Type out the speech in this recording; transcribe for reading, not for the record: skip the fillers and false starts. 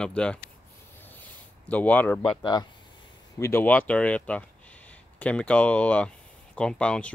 Of the water, but with the water, it chemical compounds.